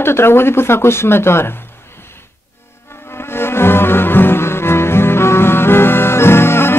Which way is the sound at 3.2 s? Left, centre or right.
Left.